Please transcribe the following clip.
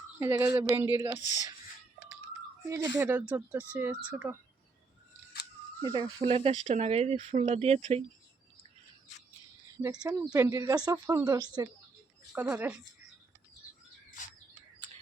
এই জায়গায় যে ভেন্ডির গাছ, এই যে ঢেঁড়স ধরতেছে ছোট। এই জায়গায় ফুলের গাছটা লাগাই দিয়ে ফুলটা দিয়ে থই। দেখছেন ভেন্ডির গাছও ফুল ধরছে কথারে।